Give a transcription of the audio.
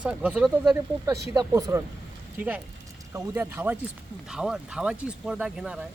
घसरतच जाते पोट्टा सीधा पोसरण. ठीक आहे का? उद्या धावाची स्पर्धा घेणार आहे.